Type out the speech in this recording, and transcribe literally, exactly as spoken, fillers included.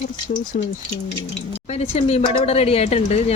അപ്പം എന്റെ ചെമ്മീൻ പാട് ഇവിടെ റെഡി ആയിട്ടുണ്ട്.